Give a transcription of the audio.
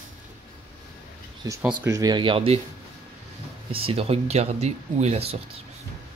Je pense que je vais regarder, essayer de regarder où est la sortie.